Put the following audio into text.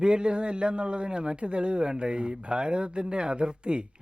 Imperialism ഇല്ലെന്നുള്ളതിന് മറ്റു തെളിവ് വേണ്ട. ഈ ഭാരതത്തിന്റെ അതിർത്തി